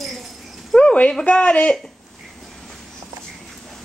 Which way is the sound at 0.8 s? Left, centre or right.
Left.